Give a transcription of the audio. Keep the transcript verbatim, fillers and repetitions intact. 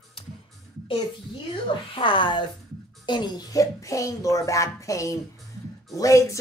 If you have any hip pain, lower back pain, legs